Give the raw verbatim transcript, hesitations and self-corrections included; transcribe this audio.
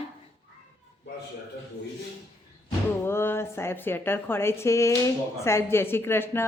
ઓહો, સાહેબ સ્વેટર ખોળે છે. સાહેબ, જય શ્રી કૃષ્ણ.